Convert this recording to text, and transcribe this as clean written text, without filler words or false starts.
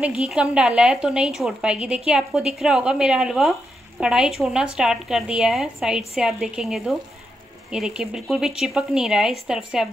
घी कम डाला है तो नहीं छोड़ पाएगी। देखिए आपको दिख रहा होगा मेरा हलवा कढ़ाई छोड़ना स्टार्ट कर दिया है। साइड से आप देखेंगे तो ये देखिए बिल्कुल भी चिपक नहीं रहा है। इस तरफ से आप।